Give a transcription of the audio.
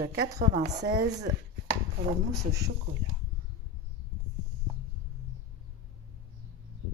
96 pour la mousse au chocolat.